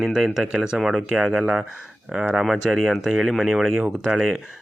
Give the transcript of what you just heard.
ನಿನ್ನಿಂದ ಇಂಥ ಕೆಲಸ ಮಾಡೋಕ್ಕೆ ಆಗಲ್ಲ ರಾಮಾಚಾರಿ ಅಂತ ಹೇಳಿ ಮನೆಯೊಳಗೆ ಹೋಗ್ತಾಳೆ.